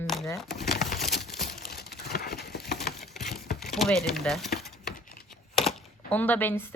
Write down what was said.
Bize. Bu verildi. Onu da ben istedim.